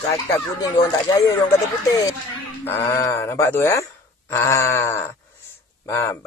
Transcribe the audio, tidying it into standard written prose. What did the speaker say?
Cakap kuning dia orang tak percaya, dia orang kata putih. Ha, nampak tu ya? Ha.